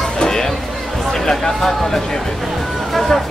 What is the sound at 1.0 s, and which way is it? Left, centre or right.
Speech, centre.